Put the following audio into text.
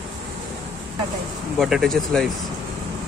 बटाट्याचे स्लाइस.